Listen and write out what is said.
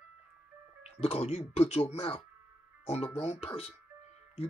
Because you put your mouth on the wrong person. You